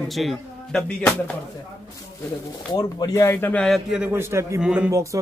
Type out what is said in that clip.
जी। डब्बी के अंदर पर्स है। ये देखो और बढ़िया आइटम आ जाती है। देखो इस टाइप की वुडन बॉक्स।